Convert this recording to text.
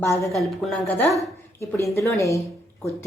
బాగా కలుపుకున్నాం కదా. ఇప్పుడు ఇందులోనే కొత్తిమీర.